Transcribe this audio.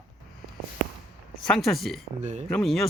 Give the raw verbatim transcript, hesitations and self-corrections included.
상천 씨, 네. 그러면 이 녀석.